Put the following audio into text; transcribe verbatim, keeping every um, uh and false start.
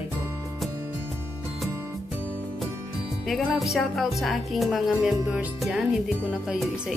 Ko. Mega love shout out sa aking mga members dyan. Hindi ko na kayo isa.